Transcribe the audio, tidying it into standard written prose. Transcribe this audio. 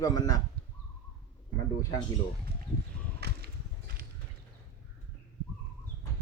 ว่ามันหนัก มาดูช่างกิโล